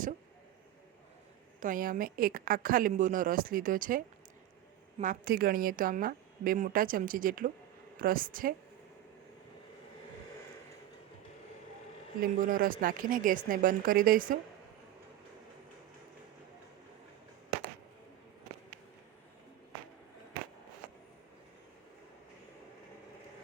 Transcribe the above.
તો અહીંયા મેં એક આખા લીંબુનો રસ લીધો છે. માપથી ગણીએ તો આમાં 2 મોટા ચમચી જેટલું રસ છે. લીંબુનો રસ નાખીને ગેસને બંધ કરી દઈશું.